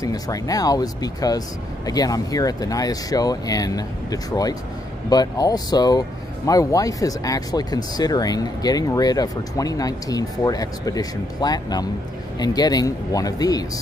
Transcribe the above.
This right now is because, again, I'm here at the NYIAS show in Detroit, but also my wife is actually considering getting rid of her 2019 Ford Expedition Platinum and getting one of these.